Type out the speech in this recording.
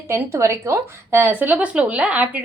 10th வரைக்கும் சிலபஸில் உள்ள ஆப்டிடியூட்.